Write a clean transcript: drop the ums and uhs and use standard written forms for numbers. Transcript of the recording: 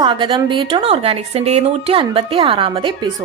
സ്വാഗതം. ബീറ്റോൺ ഓർഗാനിക്സിന്റെ 156-ാമത്.